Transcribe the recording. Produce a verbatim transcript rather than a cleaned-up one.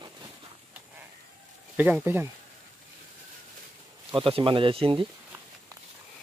Pegang, pegang. Oh, simpan aja sini.